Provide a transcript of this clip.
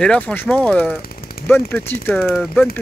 Et là, franchement, bonne petite.